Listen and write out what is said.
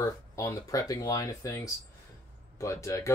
On the prepping line of things, but go.